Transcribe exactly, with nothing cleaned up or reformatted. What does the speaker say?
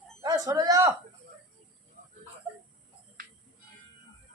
সরে যাও।